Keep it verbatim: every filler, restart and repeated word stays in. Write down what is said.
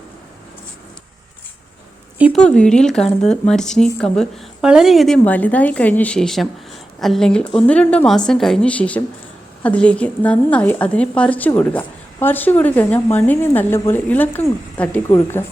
ഇപ്പോൾ വീഡിയോയിൽ കാണുന്നത് മരച്ചിനി കമ്പ് വളരെയധികം വലുതായി കഴിഞ്ഞ ശേഷം, അല്ലെങ്കിൽ ഒന്ന് രണ്ടോ മാസം കഴിഞ്ഞ ശേഷം അതിലേക്ക് നന്നായി അതിനെ പറിച്ചു കൊടുക്കുക. പറിച്ചു കൊടുക്കുക കഴിഞ്ഞാൽ മണ്ണിനെ നല്ലപോലെ ഇളക്കം തട്ടിക്കൊടുക്കുക.